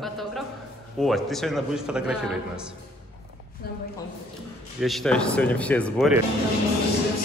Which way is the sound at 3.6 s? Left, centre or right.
Left.